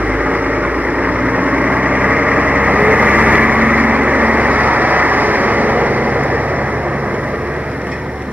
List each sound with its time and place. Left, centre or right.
1.2 s vehicle: right